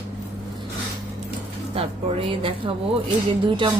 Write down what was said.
তারপরে দেখাবো এই যে দুইটা।